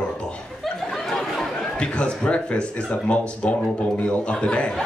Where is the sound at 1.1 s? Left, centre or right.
Centre.